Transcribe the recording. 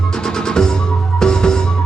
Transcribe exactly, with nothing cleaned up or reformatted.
(no speech)